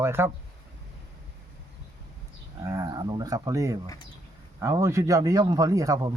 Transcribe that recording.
ไว้ครับ เอาลงนะครับพอลลี่ เอาชุดยอดนิยมพอลลี่ครับผม